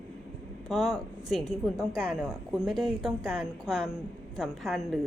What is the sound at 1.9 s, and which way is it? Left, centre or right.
Speech, left.